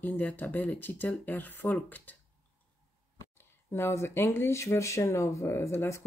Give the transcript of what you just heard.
In der Tabelle Titel erfolgt. Now the English version of the last.